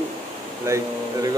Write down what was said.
Like.